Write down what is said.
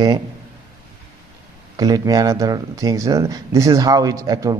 Okay, let me another things. This is how it actually.